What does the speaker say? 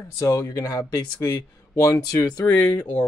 So you're going to have basically 1, 2, 3, or